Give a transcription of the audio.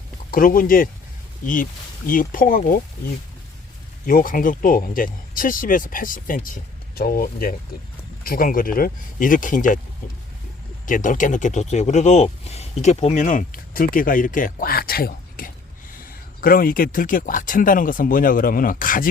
그리고 이제 이 폭하고 요 간격도 이제 70에서 80cm 저 이제 그 주간거리를 이렇게 이제 이렇게 넓게 넓게 뒀어요. 그래도 이렇게 보면은 들깨가 이렇게 꽉 차요. 이렇게. 그러면 이렇게 들깨 꽉 찬다는 것은 뭐냐 그러면은 가지.